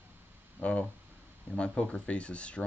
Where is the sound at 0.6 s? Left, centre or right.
Centre.